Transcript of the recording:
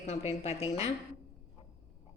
அப்படின்னு பார்த்தீங்கன்னா.